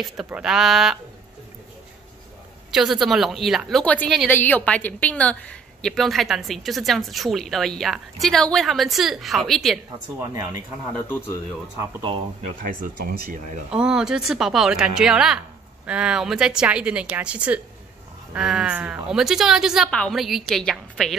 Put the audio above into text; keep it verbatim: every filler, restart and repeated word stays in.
The product 就是这么容易啦。如果今天你的鱼有白点病呢，也不用太担心，就是这样子处理而已啊。记得喂他们吃好一点。它吃完了，你看它的肚子有差不多有开始肿起来了。哦，就是吃饱饱的感觉了啦。啊，我们再加一点点给它去吃。啊，我们最重要就是要把我们的鱼给养肥。